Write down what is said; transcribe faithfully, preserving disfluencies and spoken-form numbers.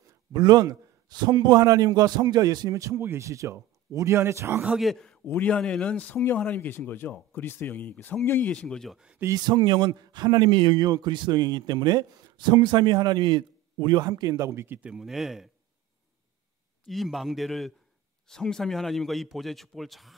물론 성부 하나님과 성자 예수님은 천국에 계시죠. 우리 안에 정확하게 우리 안에는 성령 하나님이 계신 거죠. 그리스도 영이, 성령이 계신 거죠. 근데 이 성령은 하나님의 영이요 그리스도 영이기 때문에 성삼위 하나님이 우리와 함께 있다고 믿기 때문에 이 망대를 성삼위 하나님과 이 보좌의 축복을 잘